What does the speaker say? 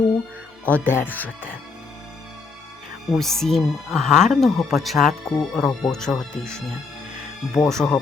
Одержите. Усім гарного початку робочого тижня, Божого